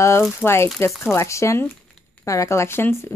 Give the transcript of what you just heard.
Love like this collection by Recollections.